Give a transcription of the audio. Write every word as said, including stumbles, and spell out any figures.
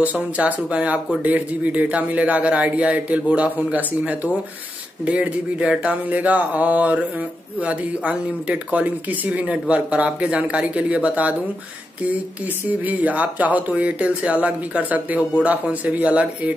दो सौ उनचास रुपये में आपको डेढ़ जीबी डेटा मिलेगा। अगर आइडिया, एयरटेल, वोडाफोन का सिम है तो डेढ़ जीबी डेटा मिलेगा और यदि अनलिमिटेड कॉलिंग किसी भी नेटवर्क पर। आपके जानकारी के लिए बता दूं कि किसी भी, आप चाहो तो एयरटेल से अलग भी कर सकते हो, वोडाफोन से भी अलग।